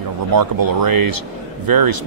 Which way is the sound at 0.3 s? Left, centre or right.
Right.